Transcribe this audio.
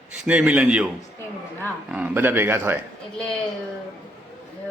સ્નેહ મિલન જેવું. સ્નેહ મિલન, હા. હા, બધા ભેગા થાય. એટલે.